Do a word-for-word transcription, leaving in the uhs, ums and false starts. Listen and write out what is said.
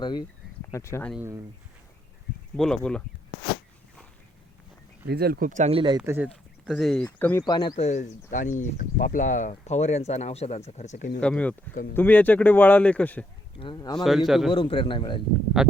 रवी. अच्छा. आणि बोला बोला. रिझल्ट खूप चांगले आहे. तसे तसे कमी पाण्यात आणि आपला फवाऱ्यांचा आणि औषधांचा खर्च कमी होतो. कमी होत. कमी. तुम्ही याच्याकडे वळाले कसे? हा, आम्हाला Soil charger. युट्यूबवरून प्रेरणा मिळाली. अच्छा.